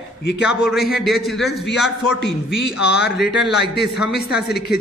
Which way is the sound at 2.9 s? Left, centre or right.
Left.